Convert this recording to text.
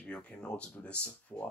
You can also do this for